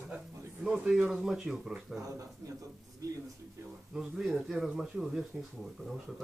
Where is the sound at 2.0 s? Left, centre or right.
Right.